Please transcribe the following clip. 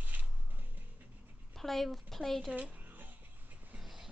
Play with Play-Doh.